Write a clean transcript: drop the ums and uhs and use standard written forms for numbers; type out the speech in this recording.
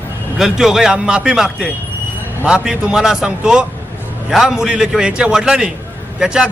गलती हो गई, हम माफी मागते. माफी तुम्हाला सांगतो, ह्या मुलीला किंवा ह्याच्या वडिलांनी त्याच्या.